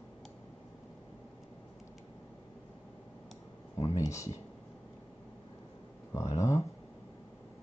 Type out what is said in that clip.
On le met ici. Voilà.